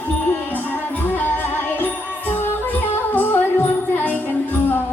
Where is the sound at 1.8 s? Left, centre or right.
Left.